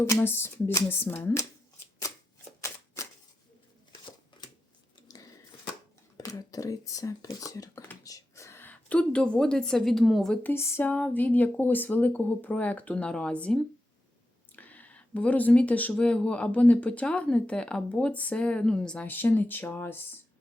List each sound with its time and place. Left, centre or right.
0.0 s speech: left
2.6 s shuffling cards: left
6.1 s speech: left
8.0 s whispering: left
8.4 s a sound: left
8.7 s speech: centre
10.4 s speech: left; by 19.0 s centre
19.0 s speech: left